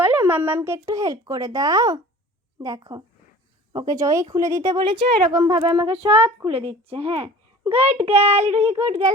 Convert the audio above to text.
বলো মাম্মামকে একটু হেল্প করে দাও। দেখো ওকে জয়ই খুলে দিতে বলেছি, এরকমভাবে আমাকে সব খুলে দিচ্ছে। হ্যাঁ, good girl Ruhi, good girl.